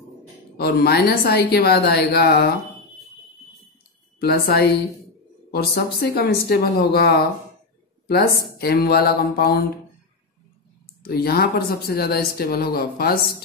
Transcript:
और माइनस आई के बाद आएगा प्लस आई, और सबसे कम स्टेबल होगा प्लस एम वाला कंपाउंड। तो यहां पर सबसे ज्यादा स्टेबल होगा फर्स्ट।